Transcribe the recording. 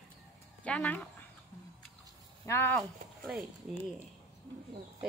Cá nắng. Ngon. Gì?